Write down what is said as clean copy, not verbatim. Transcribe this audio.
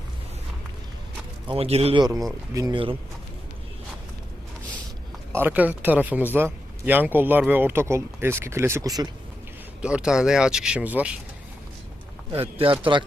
Ama giriliyor mu bilmiyorum. Arka tarafımızda yan kollar ve orta kol eski klasik usul. 4 tane de yağ çıkışımız var. Evet, diğer traktör.